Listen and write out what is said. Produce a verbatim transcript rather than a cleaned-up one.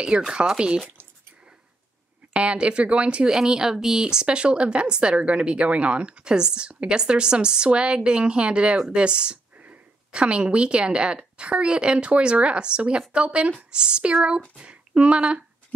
Your copy. And if you're going to any of the special events that are going to be going on, because I guess there's some swag being handed out this coming weekend at Target and Toys R Us. So we have Gulpin, Spearow, Munna,